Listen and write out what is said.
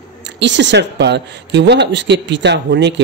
इस शर्त पर कि वह उसके पिता होने के।